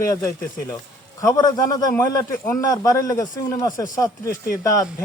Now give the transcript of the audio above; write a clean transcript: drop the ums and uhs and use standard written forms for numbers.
যাইতেছিল। খবরে জানা যায়, মহিলাটি অন্যার বাড়ির লেগে চিংড়ি মাছের 36টি দাঁত।